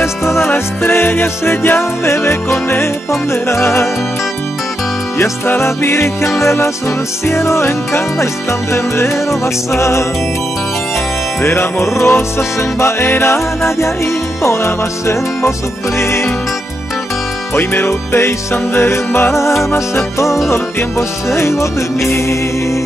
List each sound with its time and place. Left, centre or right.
0.0 s music: left
5.6 s music: left
11.4 s music: left
17.6 s music: left